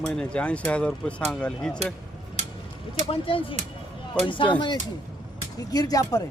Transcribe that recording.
महिन्याचे 80,000 रुपये सांगाल. हिच? हिचे 85. 85. 6 महिन्याची. ही गिर जाफर आहे.